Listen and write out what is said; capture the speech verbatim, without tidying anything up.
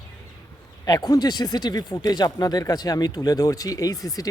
এখন যে CCTV footage আপনাদের কাছে আমি তুলে ধরছি, এই সিসিটিভি।